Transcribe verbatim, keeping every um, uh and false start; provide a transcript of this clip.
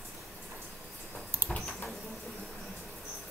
(no speech)